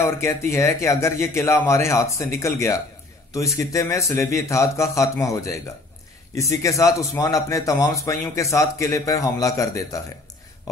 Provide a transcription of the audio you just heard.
और कहती है कि अगर ये किला हमारे हाथ से निकल गया तो इस खित्ते में सलेबी इत्तेहाद का खात्मा हो जाएगा। इसी के साथ उस्मान अपने तमाम सिपाहियों के साथ किले पर हमला कर देता है।